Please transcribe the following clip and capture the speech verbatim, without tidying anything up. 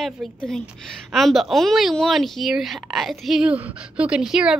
Everything. I'm the only one here who, who can hear everything.